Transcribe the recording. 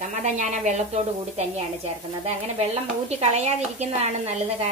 അതാ ഞാൻ ആ വെള്ളത്തോടു കൂടി തന്നെയാണ് ചേർക്കുന്നത്. അങ്ങനെ വെള്ളം ഊറ്റി കളയാതിരിക്കുന്നതാണ് നല്ലത്.